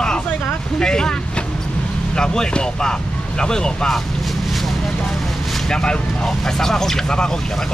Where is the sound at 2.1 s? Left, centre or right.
Centre.